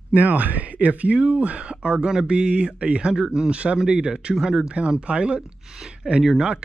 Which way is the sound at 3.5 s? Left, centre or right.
Right.